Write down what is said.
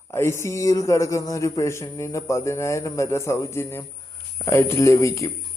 ICUയിൽ കിടക്കുന്ന ഒരു പേഷ്യൻറ്റിന് 10,000 വരെ സൗജന്യം ആയിട്ട് ലഭിക്കും.